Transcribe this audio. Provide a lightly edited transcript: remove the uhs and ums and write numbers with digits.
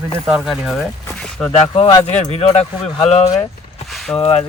দিয়ে তরকারি হবে। তো দেখো আজকের ভিডিওটা খুবই ভালো হবে। তো আজ।